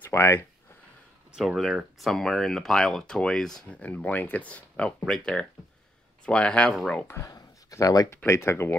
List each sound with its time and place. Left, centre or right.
0.1 s speech: left
1.3 s speech: centre
3.6 s speech: centre
7.2 s a sound: left
8.3 s speech: left